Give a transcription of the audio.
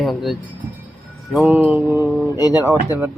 300. Yung inner outer na.